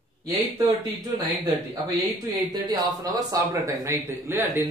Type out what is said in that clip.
8:30 to 9:30. அப்ப 8 to 8:30 half an hour சாப்பிடுற time night இல்லையா?